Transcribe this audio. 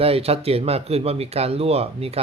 ได้ชัดเจนมากขึ้นว่ามีการรั่วมีการ